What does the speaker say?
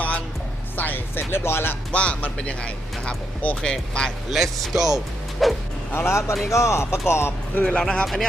ตอนใส่เสร็จเรียบร้อยแล้วว่ามันเป็นยังไงนะครับผมโอเค ไป let's go เอาละครับ ตอนนี้ก็ประกอบคืนแล้วนะครับ อันเนี้ย